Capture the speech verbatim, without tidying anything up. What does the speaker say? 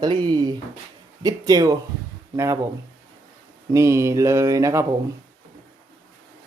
ตเตอรี่ ดิฟเจล นะครับผม นี่เลยนะครับผม